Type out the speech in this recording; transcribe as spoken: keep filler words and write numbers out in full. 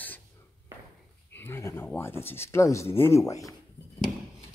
I don't know why this is closed in any way.